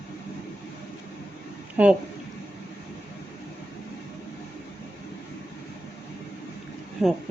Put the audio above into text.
6 6